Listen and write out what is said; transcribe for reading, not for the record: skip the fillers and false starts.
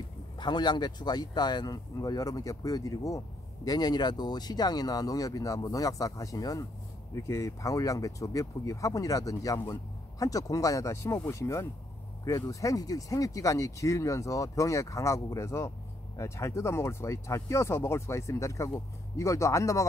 방울양배추가 있다는 걸 여러분께 보여드리고, 내년이라도 시장이나 농협이나 뭐 농약사 가시면 이렇게 방울양배추 몇 포기 화분이라든지 한번 한쪽 공간에다 심어 보시면 그래도 생육기간이 길면서 병에 강하고 그래서 잘 뜯어 먹을 수가, 잘 띄어서 먹을 수가 있습니다. 이렇게 하고 이걸 또 안 넘어가.